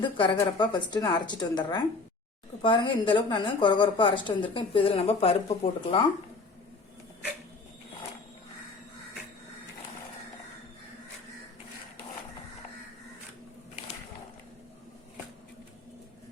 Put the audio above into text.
கரகரப்பாக first நான் அரைச்சிட்டு வந்துடுறேன். இப்போ பாருங்கள், இந்த அளவுக்கு நான் கொரகொரப்பாக அரைச்சிட்டு வந்திருக்கேன். இப்போ இதில் நம்ம பருப்பை போட்டுக்கலாம்.